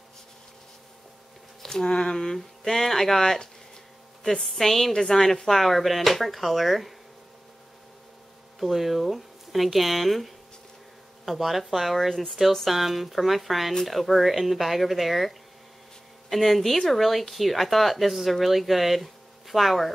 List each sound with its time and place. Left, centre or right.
1.6 s a sound: centre
2.0 s speech: left
4.2 s a sound: centre
4.5 s speech: centre
5.5 s speech: centre
8.5 s speech: centre